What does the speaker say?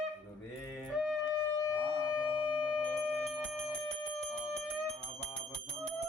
গুরবে নমঃ। পাপহং পাপকর্মা পাপত্মা পাপসম্ভব।